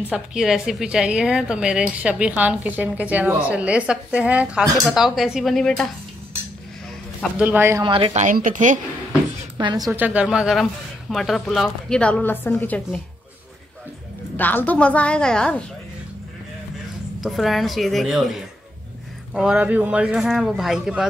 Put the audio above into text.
सबकी रेसिपी चाहिए है तो मेरे शबी खान किचन के चैनल से ले सकते हैं। खा के बताओ कैसी बनी बेटा। अब्दुल भाई हमारे टाइम पे थे, मैंने सोचा गर्मा गर्म मटर पुलाव, ये डालो लहसुन की चटनी डाल दो, मज़ा आएगा यार। तो फ्रेंड्स ये देखिए, और अभी उमर जो है वो भाई के पास।